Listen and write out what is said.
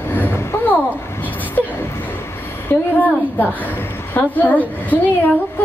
어머, 진짜. 여기가 아주 분위기가 후끈.